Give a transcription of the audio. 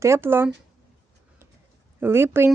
Тепло. Липень.